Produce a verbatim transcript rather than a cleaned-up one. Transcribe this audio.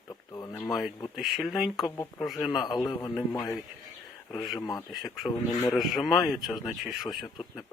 Тобто вони мають бути щільненько, бо пружина, але вони мають розжиматися. Якщо вони не розжимаються, значить, щось тут.